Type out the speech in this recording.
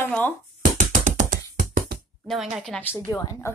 Roll. Knowing I can actually do one.